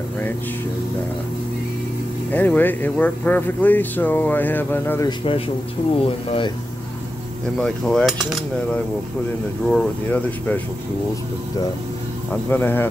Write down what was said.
Wrench. And anyway, it worked perfectly. So I have another special tool in my collection that I will put in the drawer with the other special tools. But I'm going to have